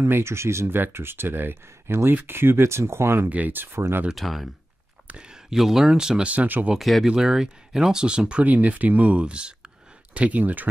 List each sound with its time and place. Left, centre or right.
0.0 s speech: right
0.7 s speech: right
3.3 s speech: right
4.1 s speech: centre
6.2 s speech: right
6.8 s speech: centre
7.1 s speech: centre; by 10.7 s right